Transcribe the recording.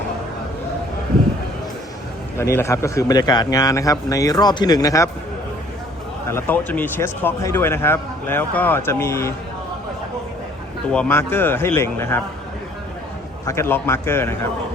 และนี่แหละครับก็คือบรรยากาศงานนะครับในรอบที่หนึ่งนะครับ แต่ละโต๊ะจะมี chess clock ให้ด้วยนะครับ แล้วก็จะมีตัว marker ให้เล็งนะครับ Target Lock Marker นะครับ